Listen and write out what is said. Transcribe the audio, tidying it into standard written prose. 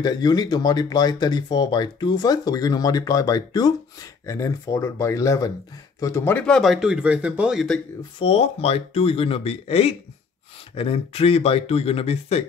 That you need to multiply 34 by 2 first. So we're going to multiply by 2 and then followed by 11. So to multiply by 2 is very simple. You take 4 by 2 is going to be 8, and then 3 by 2 is going to be 6.